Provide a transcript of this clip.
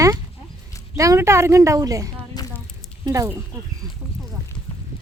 ഇതങ്ങോട്ട് ടാറിങ് ഉണ്ടാവൂലേ? ഉണ്ടാവും.